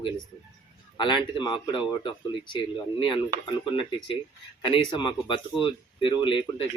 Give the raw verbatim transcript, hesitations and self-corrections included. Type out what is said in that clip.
గెలుస్తుంది. అలాంటిది మాకు కూడా ఓటు హక్కులు ఇచ్చి, అన్నీ అను అనుకున్నట్టు ఇచ్చి, కనీసం మాకు బతుకు తెరువు లేకుండా.